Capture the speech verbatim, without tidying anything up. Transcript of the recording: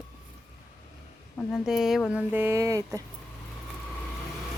ಒಂದೊಂದೇ ಒಂದೊಂದೇ ಐತೆ.